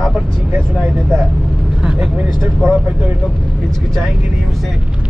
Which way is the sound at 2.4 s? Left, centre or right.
Centre.